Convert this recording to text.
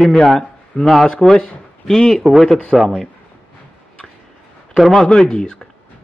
Тремя насквозь и в этот самый, в тормозной диск.